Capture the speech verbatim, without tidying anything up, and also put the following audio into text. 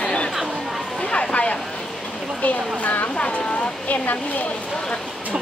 พี่ถ่ายใครอ่ะ เอ็มน้ำ เอ็มน้ำพี่เมย์